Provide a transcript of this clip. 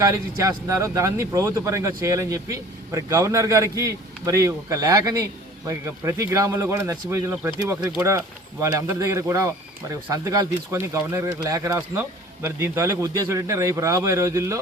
College చేస్తున్నారో దాన్ని ప్రభుత్వ పరంగా చేయాలని చెప్పి మరి గవర్నర్ గారికి మరి ఒక లేఖని మరి ప్రతి గ్రామంలో కూడా నర్సీపట్నంలో ప్రతి ఒక్కరికి కూడా వాళ్ళందరి దగ్గర కూడా మరి సంతకాలు తీసుకొని గవర్నర్ గారికి లేఖ రాస్తున్నాం. మరి దీని తాలూకు ఉద్దేశం ఏంటంటే రేపు రాబోయే రోజుల్లో.